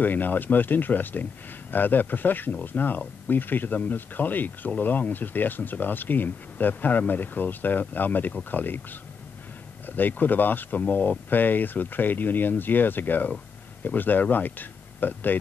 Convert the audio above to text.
Now, it's most interesting. They're professionals now. We've treated them as colleagues all along. This is the essence of our scheme. They're paramedicals, they're our medical colleagues. They could have asked for more pay through trade unions years ago. It was their right, but they